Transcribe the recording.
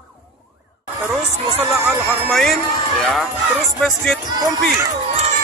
Terus Musala Al-Haramain. Ya. Terus Masjid Kompi.